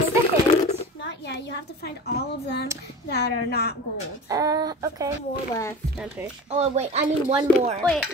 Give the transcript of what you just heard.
The hint. Not yet. You have to find all of them that are not gold. Okay. More left. I'm pretty sure. Oh, wait. I mean one more. Wait.